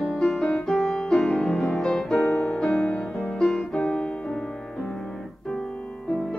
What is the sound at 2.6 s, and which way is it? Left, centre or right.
Music, centre.